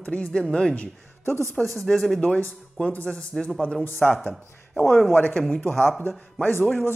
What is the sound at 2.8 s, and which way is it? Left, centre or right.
Speech, left.